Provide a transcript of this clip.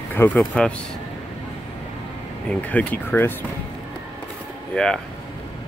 Cocoa Puffs and Cookie Crisp. Yeah.